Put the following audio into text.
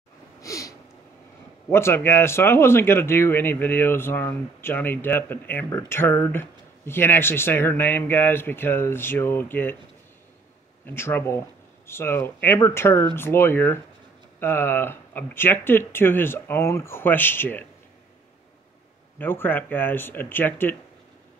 What's up, guys? So I wasn't going to do any videos on Johnny Depp and Amber Turd. You can't actually say her name, guys, because you'll get in trouble. So Amber Turd's lawyer objected to his own question. No crap, guys. Objected.